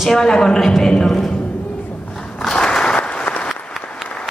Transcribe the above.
Llévala con respeto.